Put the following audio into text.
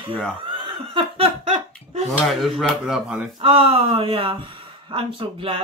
Yeah. All right, let's wrap it up, honey. Oh, yeah. I'm so glad.